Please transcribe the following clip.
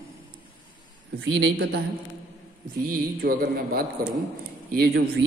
V नहीं पता है, V जो अगर मैं बात करूं, ये जो V